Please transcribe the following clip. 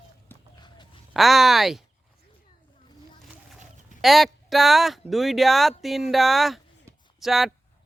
আয়, একটা, দুইটা, তিনটা, চার।